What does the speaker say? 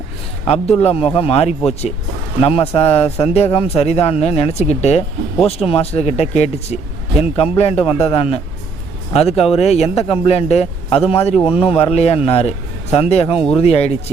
அப்துல்லா முகம் மாறி போச்சு. நம்ம சந்தேகம் சரிதான்னு நினச்சிக்கிட்டு போஸ்ட் மாஸ்டர்கிட்ட கேட்டுச்சு, என் கம்ப்ளைண்ட்டு வந்ததான்னு. அதுக்கு அவர், எந்த கம்ப்ளைண்ட்டு, அது மாதிரி ஒன்றும் வரலையேன்னாரு. சந்தேகம் உறுதி ஆயிடுச்சு.